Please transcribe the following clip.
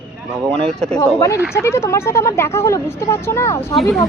ভগবানের ইচ্ছাতেই সব। ভগবানের ইচ্ছাতেই তো তোমার সাথে আমার দেখা হলো, বুঝতে পারছো না? সবই।